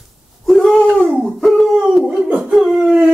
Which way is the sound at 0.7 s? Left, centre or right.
Centre.